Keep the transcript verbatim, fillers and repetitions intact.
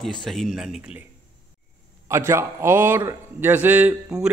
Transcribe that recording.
ये सही न निकले। अच्छा, और जैसे पूरे।